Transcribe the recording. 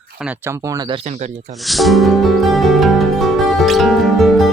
અને સંપૂર્ણ દર્શન કરીએ. ચાલો.